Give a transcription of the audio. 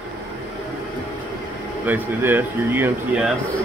Basically this, your UMTS.